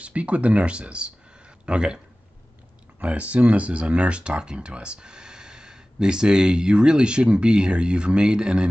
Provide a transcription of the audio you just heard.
Speak with the nurses. Okay. I assume this is a nurse talking to us. They say, you really shouldn't be here. You've made an